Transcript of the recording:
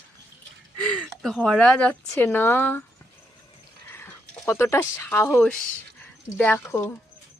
ধরা যাচ্ছে না, কতটা সাহস দেখো।